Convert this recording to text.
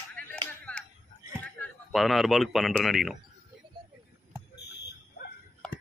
16 பாலுக்கு 12 ரன் அடிக்கணும்.